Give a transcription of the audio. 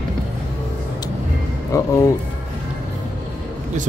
Uh-oh. It's